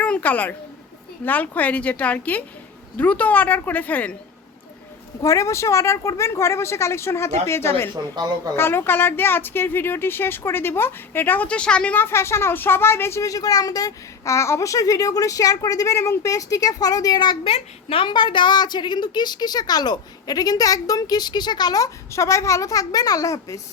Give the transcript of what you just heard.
Colour, লাল খয়েরি যেটা আর কি। দ্রুত অর্ডার করে ফেলেন, ঘরে বসে অর্ডার করবেন, ঘরে বসে কালেকশন হাতে পেয়ে যাবেন। কালো কালার। কালো কালার দিয়ে আজকের ভিডিওটি শেষ করে দিব। এটা হচ্ছে শামিমা ফ্যাশন হাউস। সবাই বেশি বেশি করে আমাদের অবশ্যই ভিডিওগুলো শেয়ার করে দিবেন এবং পেজটিকে ফলো দিয়ে রাখবেন। নাম্বার দেওয়া আছে। এটা কিন্তু কিসকিসে কালো, এটা কিন্তু একদম কিসকিসে কালো। সবাই ভালো থাকবেন, আল্লাহ হাফিজ।